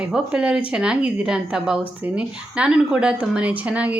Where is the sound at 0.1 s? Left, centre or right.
Centre.